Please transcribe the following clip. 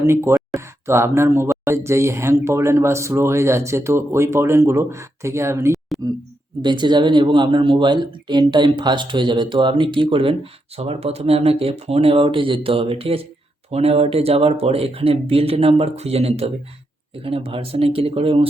আপনি করেন, তো আপনার মোবাইলের যেই হ্যাং প্রবলেম বা স্লো হয়ে যাচ্ছে, তো ওই প্রবলেমগুলো থেকে আপনি বেঁচে যাবেন এবং আপনার mobile 10 time fast হয়ে যাবে। তো আপনি কী করবেন, সবার প্রথমে আপনাকে ফোন অ্যাবাউটে যেতে হবে, ঠিক আছে? ফোন অ্যাবাউটে যাওয়ার পর এখানে বিল্ড নাম্বার খুঁজে নিতে হবে। এখানে ভার্সনে ক্লিক করবে এবং